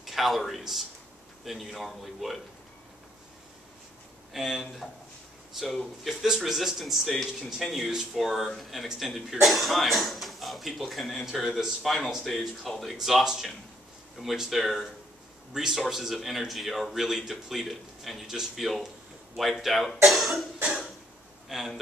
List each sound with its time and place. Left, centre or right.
0.0 s a man's voice: centre
4.3 s speech: centre
6.0 s speech: centre
8.2 s speech: centre
21.5 s speech: centre